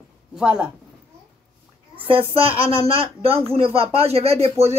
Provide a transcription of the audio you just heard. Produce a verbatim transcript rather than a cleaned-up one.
Voilà. C'est ça, ananas. Donc, vous ne voyez pas, je vais déposer.